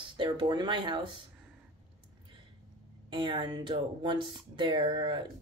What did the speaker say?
They were born in my house, and once their